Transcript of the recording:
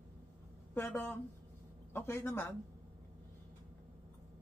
Pero, okay naman.